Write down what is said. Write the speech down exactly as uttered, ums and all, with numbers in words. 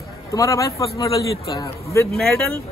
तुम्हारा भाई first medal जीतता है विद मेडल।